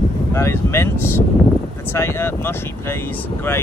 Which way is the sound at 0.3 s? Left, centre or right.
Centre.